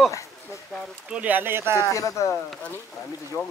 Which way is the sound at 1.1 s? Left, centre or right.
Centre.